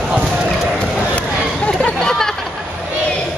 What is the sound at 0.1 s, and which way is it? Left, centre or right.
Clip-clop, centre.